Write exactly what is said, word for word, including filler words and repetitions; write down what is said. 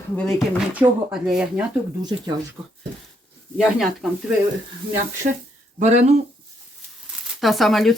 Великим нічого, а для ягняток дуже тяжко. Ягняткам м'якше, барану та сама.